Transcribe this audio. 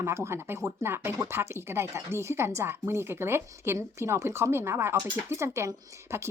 หมักของหั้นน่ะไปหดน้ำ ไปหดผักอีกก็ได้ ก็ดีคือกันจ้ะ มื้อนี้ก็เลยเห็นพี่น้องเพิ่นคอมเมนต์มาว่าเอาไปเฮ็ดคือจั่งแกงผักขี้